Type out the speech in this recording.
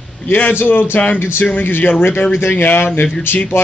Yeah, it's a little time consuming because you got to rip everything out, and if you're cheap like